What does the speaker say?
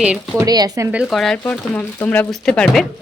বের করে অ্যাসেম্বল করার পর তোমরা বুঝতে পারবে।